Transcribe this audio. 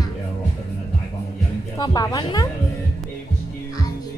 তোমার বাবার নাম?